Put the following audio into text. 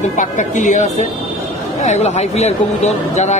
পাক্কা ক্লিয়ার আছে। হ্যাঁ, এগুলো হাই ফ্লায়ার কবুতর, যারা।